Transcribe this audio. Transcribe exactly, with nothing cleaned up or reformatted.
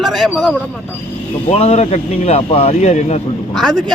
உள்ளரே முத விட மாட்டோம். இப்போ போன தடவை கட்டினீங்களா? அப்போ அதிகாரி என்ன சொல்லிட்டு போனாங்க? அதுக்கு.